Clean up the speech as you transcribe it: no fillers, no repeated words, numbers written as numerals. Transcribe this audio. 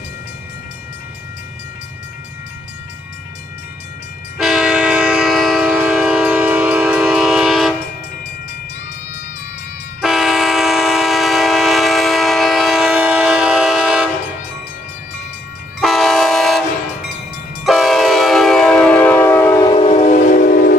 (no speech)